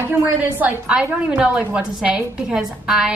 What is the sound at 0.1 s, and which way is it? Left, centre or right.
A woman's voice, right.